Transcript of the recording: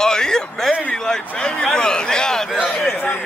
Oh, he a baby, like baby, bro. God damn.